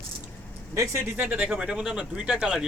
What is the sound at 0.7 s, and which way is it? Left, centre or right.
Speech, right.